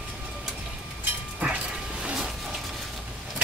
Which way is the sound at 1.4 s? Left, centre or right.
Right.